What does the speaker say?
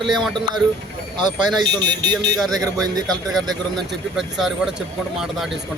ఏమంటున్నారు, ఆ పైన అవుతుంది, డిఎంఈ గారి దగ్గర పోయింది, కలెక్టర్ గారి దగ్గర ఉందని చెప్పి ప్రతిసారి కూడా చెప్పుకుంటూ మాట దాటేసుకుంటారు.